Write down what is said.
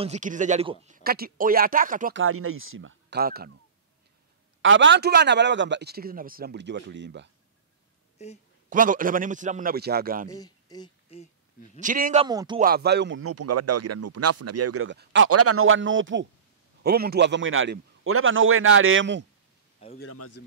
Nzikiriza gyaliko. Kati oyo ate akatwa kaalina Isima kaakano. Abantu baana abalala bagamba ekitegeeza n'abasiraamu bulijjo batulimba. Kubanga laba ne musiraamu nabwe kyagambye. Kiringa muntu waavaayo mu NUP nga badde awagira NUP n'afuna byayogeraga. Ah, olaba n'owa NUP oba omuntu wava mu NRM, olaba n'owa NRM. Ayogera mazima.